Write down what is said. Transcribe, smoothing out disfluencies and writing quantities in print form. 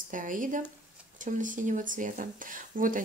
Аида темно-синего цвета. Вот они.